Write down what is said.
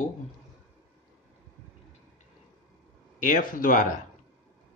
F દ્વારા.